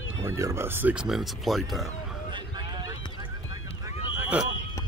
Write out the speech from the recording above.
We got about 6 minutes of playtime.